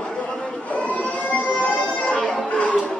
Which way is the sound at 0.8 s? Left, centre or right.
Left.